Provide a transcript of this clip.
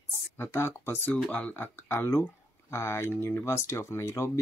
Nataka kupursue a law in University of Nairobi.